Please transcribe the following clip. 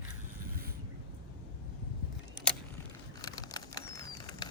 (no speech)